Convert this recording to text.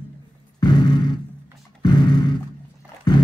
(no speech)